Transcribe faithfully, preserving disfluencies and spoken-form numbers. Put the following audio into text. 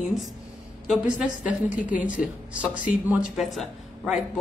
Your business is definitely going to succeed much better, right?